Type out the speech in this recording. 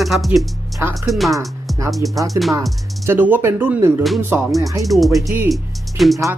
นะครับหยิบพระขึ้นมานะครับหยิบพระขึ้นมา จะดูว่าเป็นรุ่น 1 หรือรุ่น2เนี่ยให้ดูไปที่พิมพ์พระ